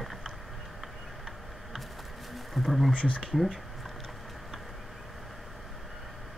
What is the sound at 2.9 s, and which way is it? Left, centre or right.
Speech, left.